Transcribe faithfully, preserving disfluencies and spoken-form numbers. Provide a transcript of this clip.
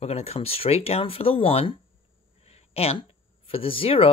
We're gonna come straight down for the one, and for the zero,